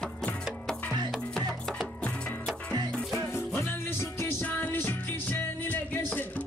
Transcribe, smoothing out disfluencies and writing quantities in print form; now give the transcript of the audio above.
Ona nishukisha, nishukishe, nilegeshe.